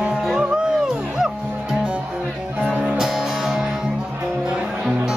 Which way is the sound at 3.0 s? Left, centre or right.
Centre.